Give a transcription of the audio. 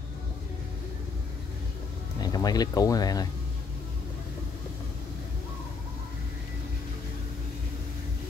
Này trong mấy clip cũ các bạn ơi.